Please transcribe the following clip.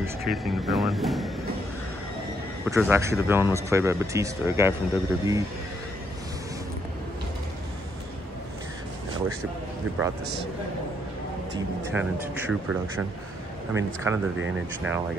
Chasing the villain, which was actually the villain was played by Batista, a guy from WWE. I wish they brought this DB10 into true production. I mean, it's kind of the Vantage now, I